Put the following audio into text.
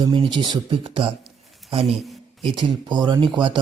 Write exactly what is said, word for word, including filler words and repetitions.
जमिनीची सुपीकता आणि येथील पौराणिक वातावरण.